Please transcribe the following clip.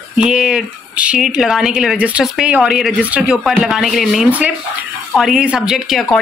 ये शीट लगाने के लिए रजिस्टर्स पे, और ये रजिस्टर के ऊपर लगाने के लिए नेम स्लिप, और ये सब्जेक्ट के अकॉर्डिंग।